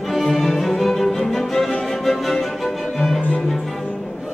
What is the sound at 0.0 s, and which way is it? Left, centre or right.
Music, centre.